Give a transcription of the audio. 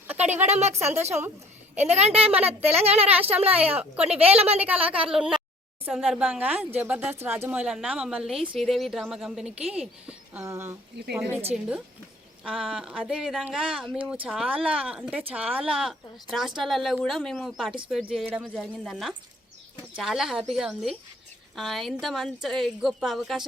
అక్కడ ఇవ్వడం మాకు సంతోషం. ఎందుకంటే మన తెలంగాణ రాష్ట్రంలో కొన్ని వేల మంది కళాకారులు ఉన్నారు. ఈ సందర్భంగా జబర్దస్త్ రాజమౌళి అన్న మమ్మల్ని శ్రీదేవి డ్రామా కంపెనీకి పంపించిండు. అదేవిధంగా మేము చాలా అంటే చాలా రాష్ట్రాలలో కూడా మేము పార్టిసిపేట్ చేయడం జరిగిందన్న. చాలా హ్యాపీగా ఉంది. ఇంత మంచి గొప్ప అవకాశం.